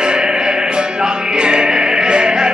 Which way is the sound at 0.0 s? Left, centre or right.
Right.